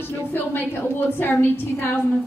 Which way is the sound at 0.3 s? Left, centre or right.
Left.